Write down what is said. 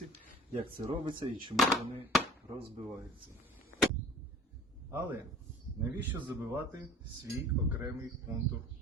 Як це робиться і чому вони розбиваються. Але навіщо забивати свій окремий контур?